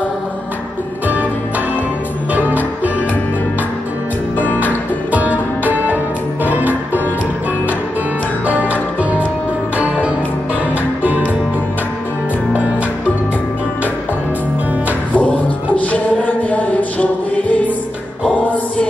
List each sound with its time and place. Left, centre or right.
2.3 s music: right
5.1 s music: right
8.5 s music: right
15.1 s music: left